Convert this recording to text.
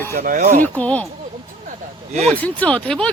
있잖아요. 그니까. 저거 엄청나다. 예. 진짜 대박.